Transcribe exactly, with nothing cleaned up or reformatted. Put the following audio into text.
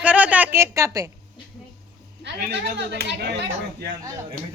કરો તો આ કેક કાપે. એની કરતા તમે કાંઈ ધ્યાન.